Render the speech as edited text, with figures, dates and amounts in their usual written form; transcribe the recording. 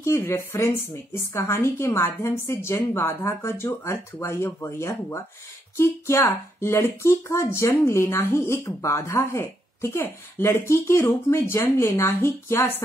के रेफरेंस में, इस कहानी के माध्यम से जन्म बाधा का जो अर्थ हुआ यह हुआ कि क्या लड़की का जन्म लेना ही एक बाधा है, ठीक है, लड़की के रूप में जन्म लेना ही क्या।